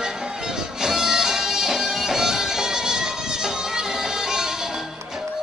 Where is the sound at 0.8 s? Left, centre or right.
Centre.